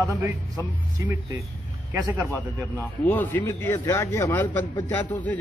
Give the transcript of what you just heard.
भी सीमित थे, कैसे कर पाते थे अपना? वो सीमित ये था कि हमारे पंचायतों से।